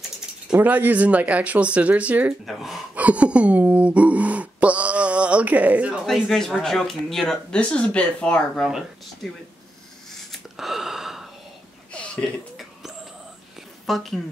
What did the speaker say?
We're not using like actual scissors here? No. Okay. I thought you guys were joking. You know, this is a bit far, bro. What? Just do it. Shit. Fucking.